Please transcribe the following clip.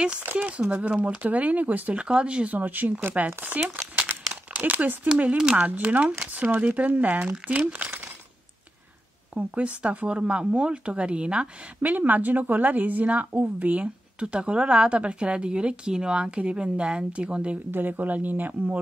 Questi sono davvero molto carini, questo è il codice, sono 5 pezzi e questi me li immagino, sono dei pendenti con questa forma molto carina, me li immagino con la resina UV, tutta colorata perché lei ha degli orecchini o anche dei pendenti con delle collanine.